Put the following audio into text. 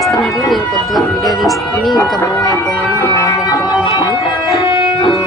నేను కొద్దిగా వీడియో తీసుకుని ఇంకా మూవ్ అయిపోయాను. మా వాళ్ళు వెళ్ళిపోతున్నారు.